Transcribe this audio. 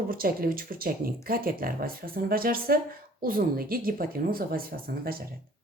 Burchakli uchburchakning katetlar vazifasini bajarsa, uzunligi gipotenuza vazifasini bajaradi.